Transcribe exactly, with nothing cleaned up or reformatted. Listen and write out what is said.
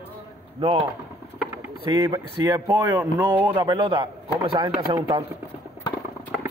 No. Si, si el pollo no bota pelota, ¿cómo esa gente hace un tanto?